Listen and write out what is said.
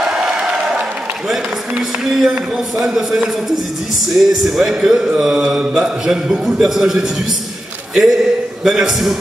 Ouais, parce que je suis un grand fan de Final Fantasy X et c'est vrai que j'aime beaucoup le personnage de Tidus. Et merci beaucoup.